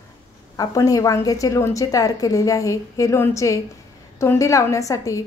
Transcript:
आपण हे वांग्याचे लोणचे तयार केलेले आहे. हे लोणचे तोंडी लावण्यासाठी.